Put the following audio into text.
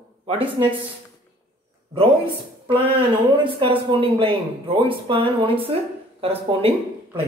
What is next? Draw its plan on its corresponding plane. Draw its plan on its corresponding plane.